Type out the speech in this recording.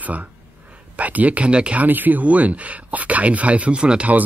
Bei dir kann der Kerl nicht viel holen. Auf keinen Fall 500.000.